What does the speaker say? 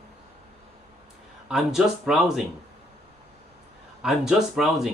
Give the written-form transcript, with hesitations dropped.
I'm just browsing. I'm just browsing.